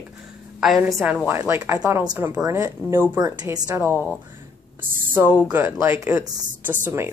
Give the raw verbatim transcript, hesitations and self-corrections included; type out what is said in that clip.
I understand why. Like, I thought I was gonna burn it. No burnt taste at all. So good. Like, it's just amazing.